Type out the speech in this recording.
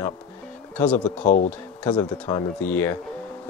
Up because of the cold, because of the time of the year.